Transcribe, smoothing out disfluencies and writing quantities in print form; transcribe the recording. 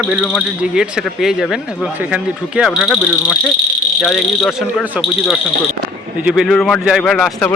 বেলুড় মঠের যে গেট সেটা পেয়ে যাবেন এবং সেখান দিয়ে ঢুকে আপনারা বেলুড় মঠে যা যা কিছু দর্শন করে সব কিছু দর্শন করবেন। এই যে বেলুড় মঠ যাইবার রাস্তা।